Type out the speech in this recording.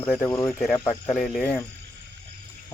ಐತೆ ಗುರು ಈ ಕೆರೆ ಪಕ್ಕದಲ್ಲಿ ಇಲ್ಲಿ.